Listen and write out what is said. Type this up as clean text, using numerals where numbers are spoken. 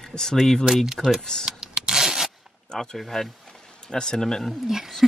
Slieve League Cliffs. After we've had a cinnamon.